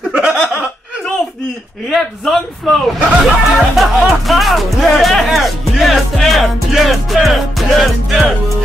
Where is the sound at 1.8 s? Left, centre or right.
Centre.